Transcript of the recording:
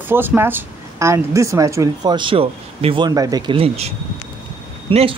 First match, and this match will for sure be won by Becky Lynch. Next